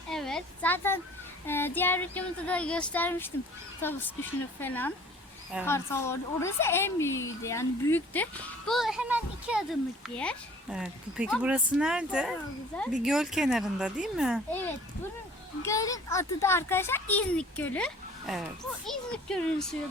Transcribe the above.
Evet. Zaten diğer videomuzda da göstermiştim tavus kuşunu falan. Evet. Kartal orada. Orası en büyüğüydü yani büyüktü. Bu hemen iki adımlık bir yer. Evet. Peki burası nerede? Bayağı güzel. Bir göl kenarında değil mi? Evet. Bunun gölün adı da arkadaşlar İznik Gölü. Evet. Bu İznik Gölü'nün suyu.